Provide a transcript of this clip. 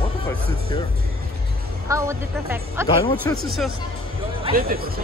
What if I sit here? Oh, would be perfect. Okay. Galima čia atsisėst? Taip.